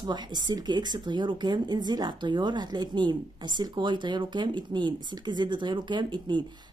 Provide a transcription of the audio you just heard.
أصبح السلك X تياره كام؟ انزل على التيار هتلاقي 2. السلك Y تياره كام؟ 2. السلك Z تياره كام؟ 2.